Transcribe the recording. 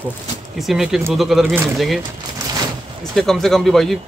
किसी में एक एक दो दो कलर भी मिल जाएंगे। इसके कम से कम भी भाई जी।